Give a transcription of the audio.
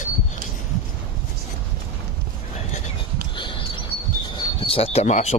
Szedtem más.